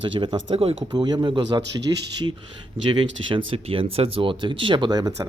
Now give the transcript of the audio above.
2019 i kupujemy go za 39 500 zł. Dzisiaj podajemy cenę.